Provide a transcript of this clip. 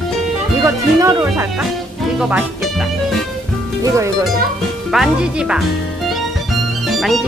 이거 dinner roll 살까? 이거 맛있겠다. 이거. 만지지 마. 만지.